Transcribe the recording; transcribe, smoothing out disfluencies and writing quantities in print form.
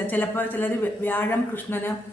ചിലപ്പോൾ ചിലർ വ്യാഴം കൃഷ്ണന്,